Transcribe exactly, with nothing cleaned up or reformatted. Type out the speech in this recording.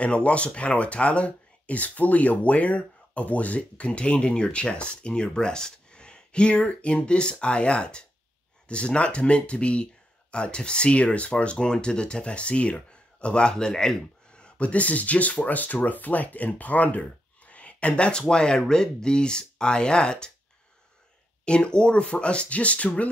And Allah subhanahu wa ta'ala is fully aware of what's contained in your chest, in your breast. Here in this ayat, this is not to meant to be uh, tafsir as far as going to the tafsir of Ahl al-Ilm, but this is just for us to reflect and ponder. And that's why I read these ayat, in order for us just to really